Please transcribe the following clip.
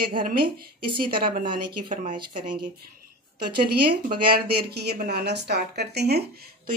घर में इसी तरह बनाने की फरमाइश करेंगे। तो चलिए बगैर देर की ये बनाना स्टार्ट करते हैं। तो।